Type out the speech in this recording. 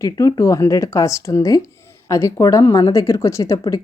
To 200 cost ఉంది. అది కూడా మన దగ్గరకు వచ్చేటప్పటికి.